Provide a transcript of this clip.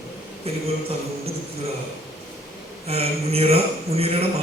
ഇതുപോലെ തന്നുകൊണ്ട് നിൽക്കുന്ന ഒരാളാണ്. മുനീറയുടെ.